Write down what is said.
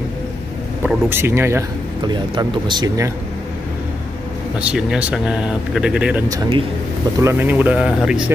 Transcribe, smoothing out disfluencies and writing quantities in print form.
Produksinya ya, kelihatan tuh mesinnya. Mesinnya sangat gede-gede dan canggih. Kebetulan ini udah riset.